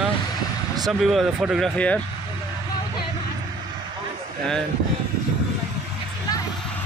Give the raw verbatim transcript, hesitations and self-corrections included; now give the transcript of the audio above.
Some people are the photographer here and.